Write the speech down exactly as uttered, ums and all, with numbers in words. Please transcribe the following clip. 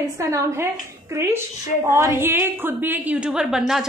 इसका नाम है क्रिश और ये खुद भी एक यूट्यूबर बनना।